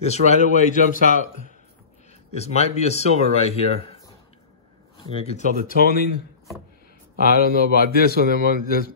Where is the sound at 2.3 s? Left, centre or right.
Left.